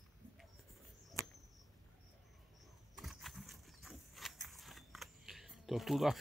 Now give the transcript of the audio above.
Então tudo.